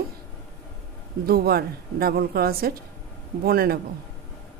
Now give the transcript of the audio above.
দুবার double crochet বুনে নেব।